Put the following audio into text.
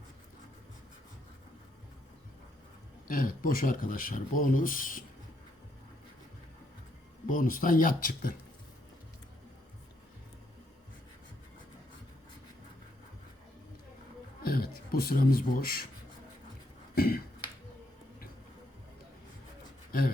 Evet, boş arkadaşlar. Bonus. Bonustan yat çıktı. Evet, bu sıramız boş. Evet.